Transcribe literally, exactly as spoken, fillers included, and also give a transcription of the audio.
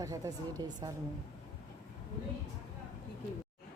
দেখাইতেছি, এটাই সারমু।